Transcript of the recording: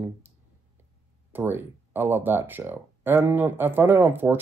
3. I love that show. And I find it unfortunate.